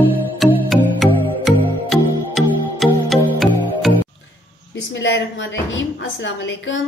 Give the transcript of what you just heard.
बिस्मिल्लाहिर्रहमानिर्रहीम। अस्सलाम वालेकुम।